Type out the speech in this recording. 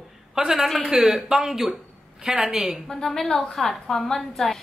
เพราะฉะนั้นมันคือต้องหยุดแค่นั้นเอง มันทำให้เราขาดความมั่นใจ